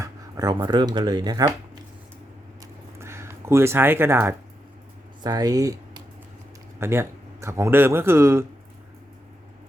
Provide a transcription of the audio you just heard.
เรามาเริ่มกันเลยนะครับ ครูจะใช้กระดาษ ไซส์ อันเนี้ยของเดิมก็คือ